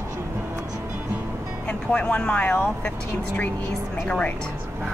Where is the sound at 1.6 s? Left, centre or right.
Centre.